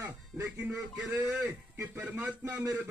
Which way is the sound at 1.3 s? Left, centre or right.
Right.